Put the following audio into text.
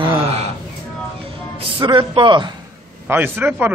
쓰레빠. 아니, 쓰레빠를.